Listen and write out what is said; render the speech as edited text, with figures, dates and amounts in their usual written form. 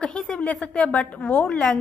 कहीं से भी ले सकते हैं, बट वो।